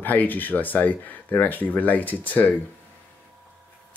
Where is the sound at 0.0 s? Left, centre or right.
Left.